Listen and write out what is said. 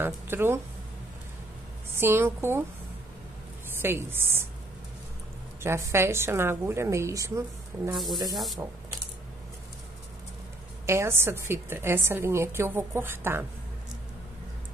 4, 5, 6. Já fecha na agulha mesmo, e na agulha já volta. Essa fita, essa linha aqui eu vou cortar.